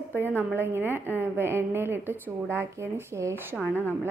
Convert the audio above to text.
എപ്പോഴും നമ്മളിങ്ങനെ എണ്ണയിലിട്ട് ചൂടാക്കിയതിന് ശേഷമാണ് നമ്മൾ.